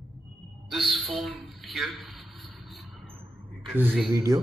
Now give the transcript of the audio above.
This phone here, This is the video.